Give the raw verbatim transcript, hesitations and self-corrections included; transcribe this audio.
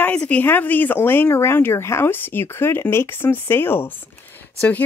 Guys, if you have these laying around your house, you could make some sales. So here.